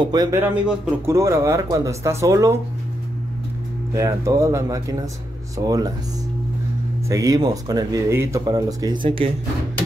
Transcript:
Como pueden ver, amigos, procuro grabar cuando está solo. Vean, todas las máquinas solas. Seguimos con el videíto para los que dicen que